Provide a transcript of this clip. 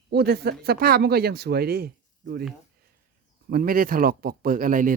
อู้แต่สภาพมันก็ยังสวยดิ ดูดิ มันไม่ได้ถลอกปอกเปิกอะไรเลย